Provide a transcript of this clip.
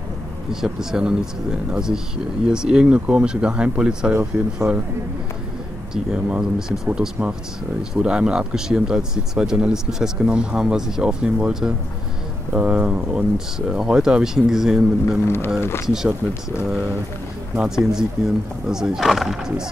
Ich habe bisher noch nichts gesehen. Also hier ist irgendeine komische Geheimpolizei auf jeden Fall, die immer so ein bisschen Fotos macht. Ich wurde einmal abgeschirmt, als die zwei Journalisten festgenommen haben, was ich aufnehmen wollte. Und heute habe ich ihn gesehen mit einem T-Shirt mit Nazi-Insignien. Also ich weiß nicht, das